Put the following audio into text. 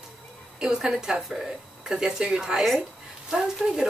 It was kind of tougher because yesterday we were tired, but it was pretty good.